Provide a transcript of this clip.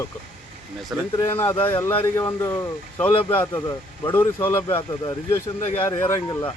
ನಿಮ್ಮ ಹೆಸರು? ನಿಂತ್ರೆ ಏನಾದ ಎಲ್ಲರಿಗೆ ಒಂದು ಸೌಲಭ್ಯ ಆಗ್ತದ, ಬಡವ್ರಿಗೆ ಸೌಲಭ್ಯ ಆಗ್ತದ. ರಿಸರ್ವೇಷನ್ದಾಗ ಯಾರು ಏರಂಗಿಲ್ಲ.